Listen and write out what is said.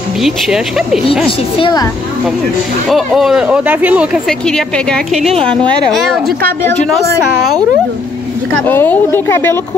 Beach, acho que é Beach. Beach, sei lá. Vamos. Ô, Davi Lucas, você queria pegar aquele lá, não era? É, o de cabelo o dinossauro. Colorido. De cabelo ou do cabelo.